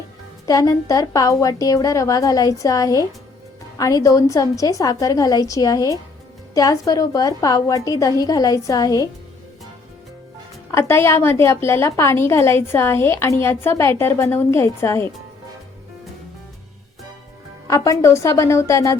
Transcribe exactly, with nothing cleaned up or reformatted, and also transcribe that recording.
त्यानंतर पाव वाटी एवढा रवा घालायचा आहे आणि दोन चमचे साखर घालायची आहे. त्याचबरोबर पाव वाटी दही घालायचं आहे. आता यामध्ये आपल्याला पाणी घालायचं आहे आणि याचं बॅटर बनवून घ्यायचं आहे. आपण डोसा बनवताना.